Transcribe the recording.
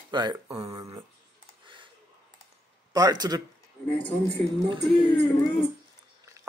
Right, 1 minute. Back to the... On through multiple instrumental.